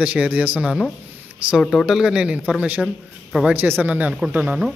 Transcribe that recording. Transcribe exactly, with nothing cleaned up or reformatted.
Share చేస్తున్నాను. So టోటల్గా నేను ఇన్ఫర్మేషన్ ప్రొవైడ్ చేశానని అనుకుంటున్నాను.